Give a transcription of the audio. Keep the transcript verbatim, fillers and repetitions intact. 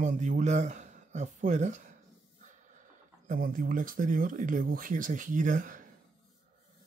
Mandíbula afuera, la mandíbula exterior, y luego se gira.